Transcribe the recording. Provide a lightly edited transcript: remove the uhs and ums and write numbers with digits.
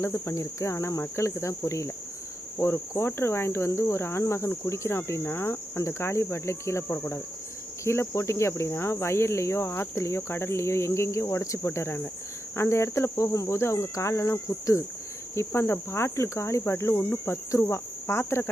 நல்லது பண்ணியிருக்கு. ஆனால் மக்களுக்கு தான் புரியல. ஒரு கோட்ரு வாங்கிட்டு வந்து ஒரு ஆண்மகன் குடிக்கிறான் அப்படின்னா அந்த காலி பாட்டிலை கீழே போடக்கூடாது. கீழே போட்டிங்க அப்படின்னா வயல்லையோ ஆற்றுலையோ கடல்லையோ எங்கெங்கேயோ உடச்சி போட்டுறாங்க. அந்த இடத்துல போகும்போது அவங்க காலெல்லாம் குத்துது. இப்போ அந்த பாட்டில் காலி பாட்டில் ஒன்று 10 ரூபா. பாத்திர.